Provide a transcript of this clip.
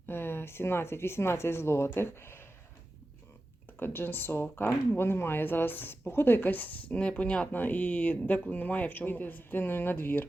17-18 злотих. Така джинсовка, бо немає. Зараз погода якась непонятна і деколи немає в чому вийти з дитиною на двір.